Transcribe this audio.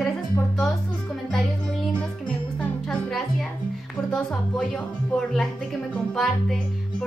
Gracias por todos sus comentarios muy lindos que me gustan, muchas gracias por todo su apoyo, por la gente que me comparte, por